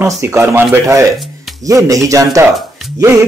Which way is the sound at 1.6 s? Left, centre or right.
Right.